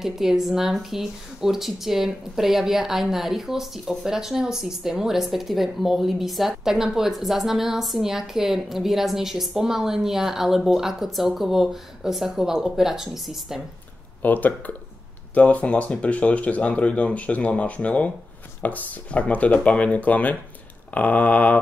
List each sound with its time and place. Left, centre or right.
0.0 s speech: centre
14.2 s speech: left